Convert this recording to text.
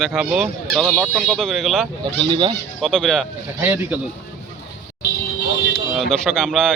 দেখাবো। দাদা, লটকন কত করে এগুলা? লটকন নিবা? কত করে? খাইয়া দিকে। দর্শক, আমরা।